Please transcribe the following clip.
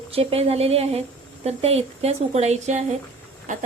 चेपे झालेले आहेत, तर त्या इतक्याच उकडायच्या आहेत. आता.